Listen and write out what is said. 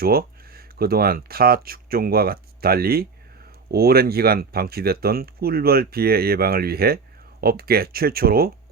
주어 그동안 타 축종과 달리 오랜 기간 방치됐던 꿀벌 피해 예방을 위해 업계 최초로.